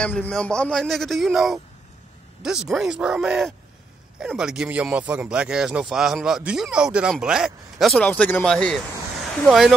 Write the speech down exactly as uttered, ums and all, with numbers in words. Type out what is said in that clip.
Family member. I'm like, nigga, do you know this is Greensboro, man? Ain't nobody giving your motherfucking black ass no five hundred dollars. Do you know that I'm black? That's what I was thinking in my head. You know, ain't no.